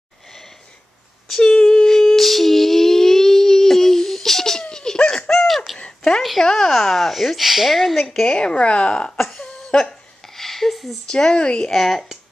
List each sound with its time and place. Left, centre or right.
1.6 s humming: left
1.9 s humming: centre
5.8 s a sound: left
6.4 s a sound: centre
8.0 s a woman's voice: centre
8.3 s speech: left
9.1 s cough: centre
10.2 s a sound: centre
11.1 s speech: left
11.7 s speech: centre